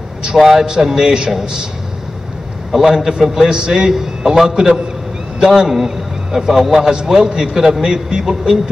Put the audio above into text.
Tribes and nations. Allah in different places say, Allah could have done, if Allah has willed, He could have made people into